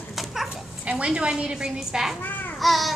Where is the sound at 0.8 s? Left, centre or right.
Right; by 2.1 s centre.